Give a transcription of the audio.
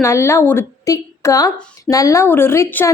நல்லா ஒரு திக்காக நல்லா ஒரு ரிச்.